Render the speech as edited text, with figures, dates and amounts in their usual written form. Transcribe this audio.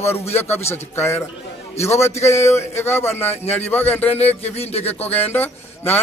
Buya kabisa chikaera. Igo batiga egabana Nyaribo agenderere na ekebindi eke kogenda.